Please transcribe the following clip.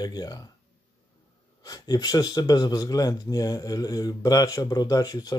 Jak ja. I wszyscy bezwzględnie, bracia brodaci, co